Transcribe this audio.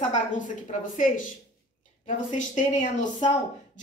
Essa bagunça aqui pra vocês terem a noção de